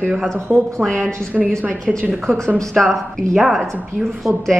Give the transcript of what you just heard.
Has a whole plan. She's gonna use my kitchen to cook some stuff. Yeah, it's a beautiful day.